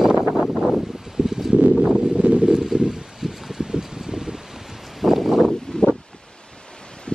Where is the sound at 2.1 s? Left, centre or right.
Right.